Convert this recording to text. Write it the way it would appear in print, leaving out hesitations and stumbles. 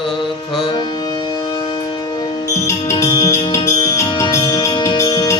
ખ.